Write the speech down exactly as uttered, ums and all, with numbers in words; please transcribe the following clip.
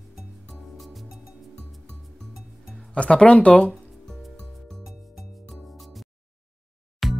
Hasta pronto.